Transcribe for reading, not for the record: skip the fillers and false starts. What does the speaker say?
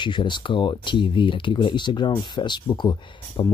_TV, lakini kuna Instagram, Facebook.